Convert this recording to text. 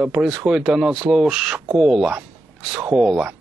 Происходит оно от слова «школа», «схола».